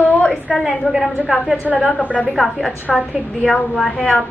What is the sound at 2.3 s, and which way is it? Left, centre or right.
Speech, centre.